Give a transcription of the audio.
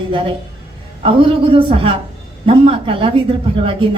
ಇದ್ದಾರೆ. ಅವ್ರಿಗೂ ಸಹ ನಮ್ಮ ಕಲಾವಿದರ ಪರವಾಗಿ.